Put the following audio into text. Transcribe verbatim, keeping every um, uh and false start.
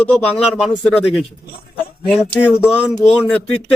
তো বাংলার মানুষ সেটা দেখেছে। মন্ত্রী উদয়ন গুহর নেতৃত্বে।